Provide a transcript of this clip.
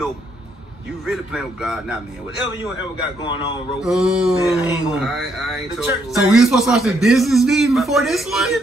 You really playing with God now, man. Whatever you ever got going on, bro. Man, I ain't gonna. I ain't told. So we were supposed to watch the business meeting before this one?